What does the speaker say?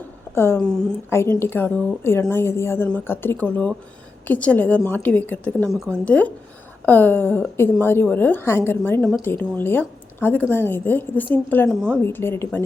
Identity கார்டோ இல்லைன்னா எதையாவது நம்ம கத்திரிக்கோலோ கிச்சனில் எதாவது மாட்டி வைக்கிறதுக்கு நமக்கு வந்து இது மாதிரி ஒரு ஹேங்கர் மாதிரி நம்ம தேடுவோம் இல்லையா? அதுக்கு தாங்க இது. இது சிம்பிளாக நம்ம வீட்டிலே ரெடி பண்ணி.